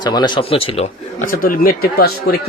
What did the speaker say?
আচ্ছা, মানে স্বপ্ন ছিল। আচ্ছা, তো মেট্রিক পাস করে কি